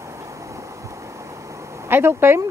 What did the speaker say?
Ấy thuốc tím.